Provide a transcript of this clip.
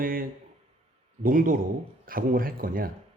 농도로 가공을 할 거냐.